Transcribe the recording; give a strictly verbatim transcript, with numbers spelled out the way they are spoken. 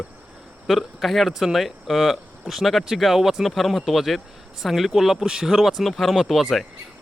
तर काही अडचण नाही. अ, कृष्णाकाठची गावं वाचणं फार महत्त्वाचे आहेत. सांगली कोल्हापूर शहर वाचणं फार महत्त्वाचं आहे.